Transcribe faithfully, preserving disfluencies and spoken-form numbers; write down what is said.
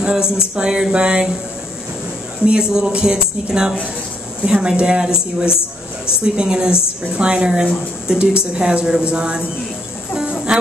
I was inspired by me as a little kid sneaking up behind my dad as he was sleeping in his recliner and the Dukes of Hazzard was on. I